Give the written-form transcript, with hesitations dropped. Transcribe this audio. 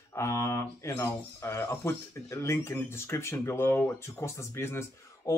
You know, I'll put a link in the description below to Costa's business.